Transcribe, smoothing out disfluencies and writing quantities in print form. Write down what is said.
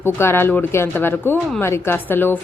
ఉప్పు కారాలు ఉడికేంత వరకు మరి కాస్త లో